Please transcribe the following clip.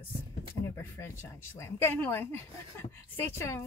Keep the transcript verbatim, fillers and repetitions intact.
An Uber fridge, actually. I'm getting one. Stay tuned.